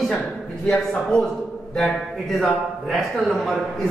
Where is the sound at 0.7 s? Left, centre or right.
Centre.